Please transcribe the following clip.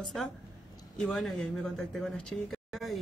Y bueno, y ahí me contacté con las chicas.